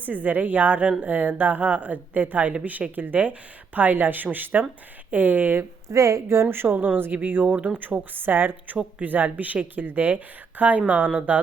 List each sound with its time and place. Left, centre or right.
0.0 s speech: right
5.9 s a woman's voice: right